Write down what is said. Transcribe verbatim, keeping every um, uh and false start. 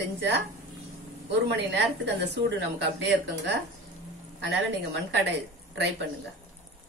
செஞ்சா ஒரு மணி நேரத்துக்கு அந்த சூடு நமக்கு அப்படியே இருக்குங்க. அதனால நீங்க மண்கடாய் ட்ரை பண்ணுங்க.